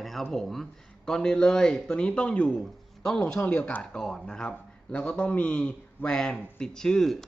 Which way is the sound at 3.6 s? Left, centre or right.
Centre.